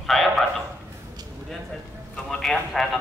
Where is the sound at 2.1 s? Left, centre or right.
Centre.